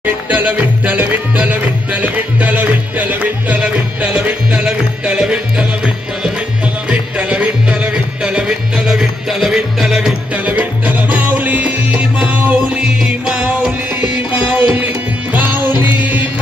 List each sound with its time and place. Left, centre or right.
0.0 s music: right
6.9 s music: centre
10.3 s music: centre